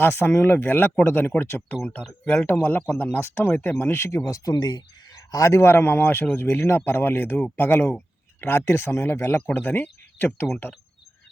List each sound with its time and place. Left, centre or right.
0.0 s speech: left
1.7 s speech: centre
4.3 s speech: left
4.5 s speech: left
5.5 s speech: left
9.3 s speech: left